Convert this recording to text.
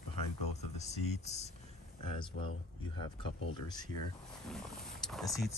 Behind both of the seats as well, you have cup holders here. The seats